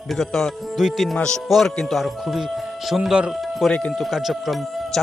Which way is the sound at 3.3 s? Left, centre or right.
Centre.